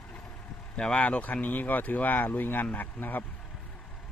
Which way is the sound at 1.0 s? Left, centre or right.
Left.